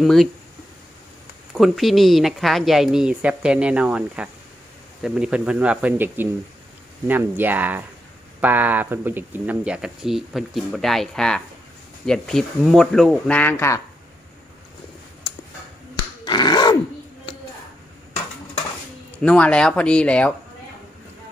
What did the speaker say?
มือคุณพี่นีนะคะ ยายนีแซ่บแท้แน่นอนค่ะ แต่มื้อนี้เพิ่นว่าเพิ่นอยากกินน้ำยาป่า เพิ่นบ่อยากกินน้ำยากะทิ เพิ่นกินบ่ได้ค่ะ ย้านพิษมดลูกนางค่ะ นัวแล้วพอดีแล้ว